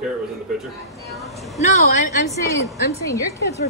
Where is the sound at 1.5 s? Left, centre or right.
Left.